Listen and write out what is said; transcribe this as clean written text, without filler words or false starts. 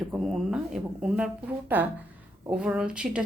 এরকম ওড়না এবং ওড়নার পুরোটা ওভারঅল ছিটা।